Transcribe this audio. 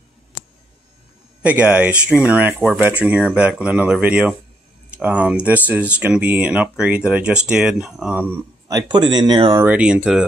Hey guys, Streaming Iraq War Veteran here, back with another video. This is going to be an upgrade that I just did. I put it in there already into